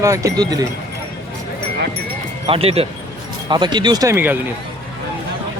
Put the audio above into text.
किती दूध दिले? 8 लिटर. आता किती दिवस टायमिंग आहे अजून?